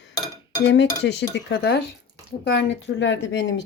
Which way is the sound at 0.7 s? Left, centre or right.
Left.